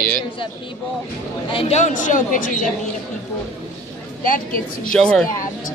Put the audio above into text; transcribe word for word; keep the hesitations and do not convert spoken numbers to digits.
Pictures of people, and don't show pictures of me to people. That gets you Show her. stabbed.